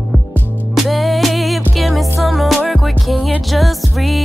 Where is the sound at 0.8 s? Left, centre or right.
Centre.